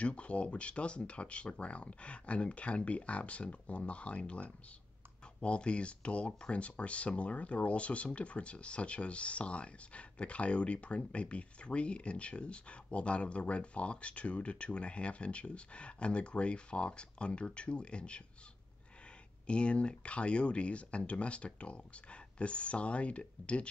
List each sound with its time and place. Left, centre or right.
0.0 s speech: left
19.4 s speech: left